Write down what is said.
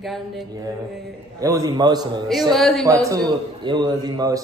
Got him that good. It was emotional. It was emotional. Part two, it was emotional.